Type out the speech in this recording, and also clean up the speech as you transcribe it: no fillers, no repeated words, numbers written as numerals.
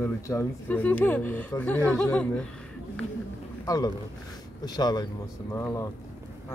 Veličanstveni, ono, sa dvije žene. Ali dobro, šalimo se malo.